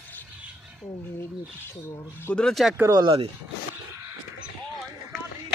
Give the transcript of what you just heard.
قدرت چیک کرو اللہ دی۔